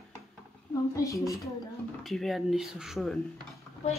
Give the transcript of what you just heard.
Ich Die werden nicht so schön.